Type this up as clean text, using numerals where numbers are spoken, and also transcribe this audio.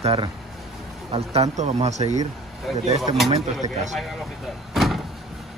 Estar al tanto, vamos a seguir desde este momento este caso.